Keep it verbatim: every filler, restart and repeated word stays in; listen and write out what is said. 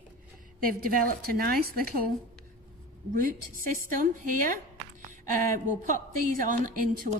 They've developed a nice little root system here. Uh, we'll pop these on into a